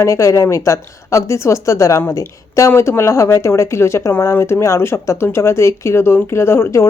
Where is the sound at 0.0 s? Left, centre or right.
Left.